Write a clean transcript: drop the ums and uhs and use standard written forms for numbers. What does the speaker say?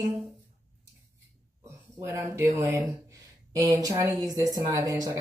What I'm doing and trying to use this to my advantage. Like